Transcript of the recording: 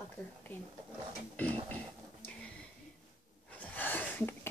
Soccer game.